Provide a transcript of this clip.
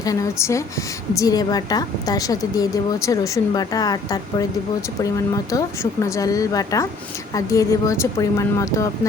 এখানে হচ্ছে জিরে বাটা, তার সাথে দিয়ে দেবো হচ্ছে রসুন বাটা, আর তারপরে দেবো হচ্ছে পরিমাণ মতো শুকনো জাল বাটা, আর দিয়ে দেবো হচ্ছে পরিমাণ মতো আপনার।